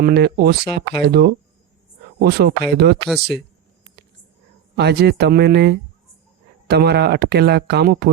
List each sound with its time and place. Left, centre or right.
0.0 s speech: right
3.1 s speech: centre
4.8 s speech: right